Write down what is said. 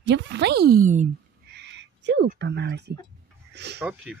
Ja, fein. Super, Mausi. Schaut tief.